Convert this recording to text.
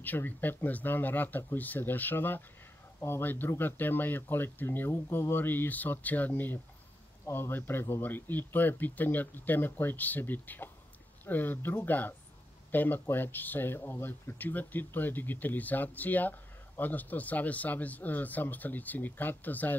Ovih 15 dana rata koji se dešava. Druga tema je kolektivni ugovori i socijalni pregovori. I to je pitanje teme koje će se biti. Druga tema koja će se uključivati, to je digitalizacija, odnosno Savez samostalnih sindikata zajedno.